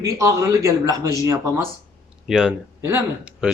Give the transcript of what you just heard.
Bir Ağrılı gelip lahmacun yapamaz. Yani. Öyle mi?